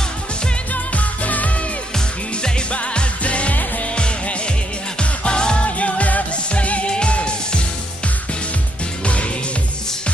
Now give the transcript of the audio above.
Gonna change all my ways. Day by day, all you ever say is wait.